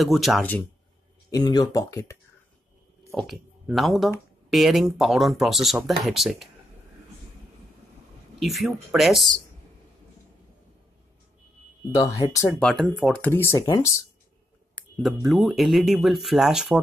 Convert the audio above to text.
Go charging in your pocket. Okay, now the pairing power on process of the headset. If you press the headset button for 3 seconds, the blue LED will flash for